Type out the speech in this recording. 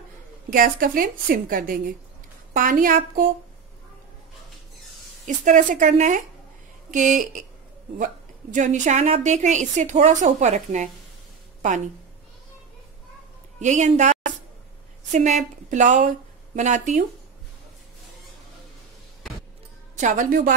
Gas का flame SIM कर देंगे। पानी आपको इस तरह से करना है कि जो निशान आप देख रहे हैं इससे थोड़ा सा ऊपर रखना है पानी। यही अंदाज से मैं पुलाव बनाती हूँ। चावल में उबाल।